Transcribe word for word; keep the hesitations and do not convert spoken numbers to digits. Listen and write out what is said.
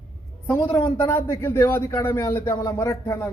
समुद्र मंथनात देखील देवादिकांना मिळालं, ते आम्हाला मराठ्यांना.